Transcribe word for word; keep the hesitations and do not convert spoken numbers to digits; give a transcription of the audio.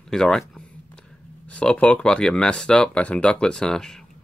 He's alright. Slowpoke about to get messed up by some Duckletts and a